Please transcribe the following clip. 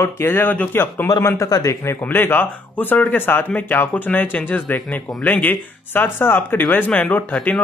किया जाएगा जो कि अक्टूबर मंथ का देखने को मिलेगा। उस अपडेट के साथ में क्या कुछ नए चेंजेस देखने को मिलेंगे, साथ साथ आपके डिवाइस में एंड्रॉइड 13 और